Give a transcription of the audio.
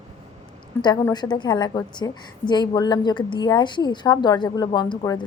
তো এখন ওর সাথে খেলা করছে। যেই বললাম যে ওকে দিয়ে আসি, সব দরজাগুলো বন্ধ করে দিল।